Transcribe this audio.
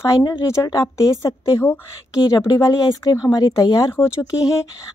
Final result आप देख सकते हो कि रबड़ी वाली आइसक्रीम हमारी तैयार हो चुकी है।